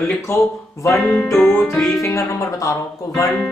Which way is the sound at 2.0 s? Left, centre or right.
Left.